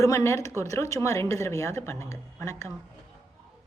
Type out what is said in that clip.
மணி நேரத்துக்கு ஒரு தடவை சும்மா 2 தடவையாவது பண்ணுங்கள். வணக்கம்.